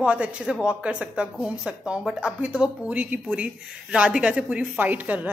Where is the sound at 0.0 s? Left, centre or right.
Centre.